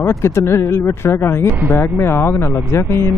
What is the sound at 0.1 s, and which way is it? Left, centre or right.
Speech, left.